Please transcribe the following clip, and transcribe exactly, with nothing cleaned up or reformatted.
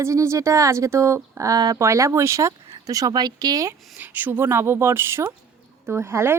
জিনিস যেটা, আজকে তো পয়লা বৈশাখ, তো সবাইকে শুভ নববর্ষ। তো হ্যালো।